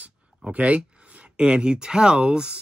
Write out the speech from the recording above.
Okay? And he tells